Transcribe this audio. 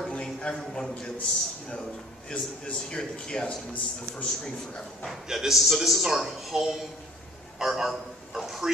Everyone gets, you know, is here at the kiosk, and this is the first screen for everyone. Yeah, this is our home, our pre.